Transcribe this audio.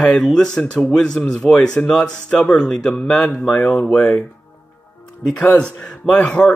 I had listened to wisdom's voice and not stubbornly demanded my own way. Because my heart